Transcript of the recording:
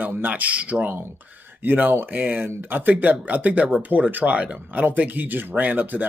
Not strong, you know, and I think that reporter tried him. I don't think he just ran up to that.